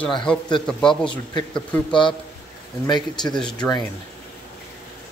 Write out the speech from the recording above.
And I hope that the bubbles would pick the poop up and make it to this drain.